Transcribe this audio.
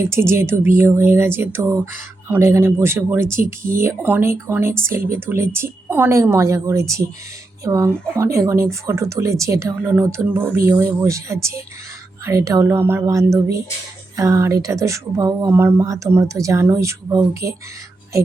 দেখছি যেহেতু বিয়ে হয়ে গেছে, তো আমরা এখানে বসে পড়েছি। গিয়ে অনেক অনেক সেলফি তুলেছি, অনেক মজা করেছি এবং অনেক অনেক ফটো তুলেছি। এটা হলো নতুন বউ বিয়ে হয়ে বসে আছে, আর এটা হলো আমার বান্ধবী, আর এটা তো সুবাহু আমার মা, তোমরা তো জানোই সুবাহুকে।